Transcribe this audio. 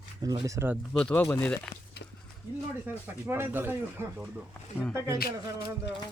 ಇಲ್ಲಿ ನೋಡಿ ಸರ್, ಅದ್ಭುತವಾಗಿ ಬಂದಿದೆ. ಇಲ್ಲಿ ನೋಡಿ ಸರ್, ಪಚ್ಚಬಾಳೆ ಅಂತ ಇವು. ದೊಡ್ಡದು. ಎತ್ತಕ್ಕಾಯ್ತಲ್ಲ ಸರ್ ಒಂದೊಂದು.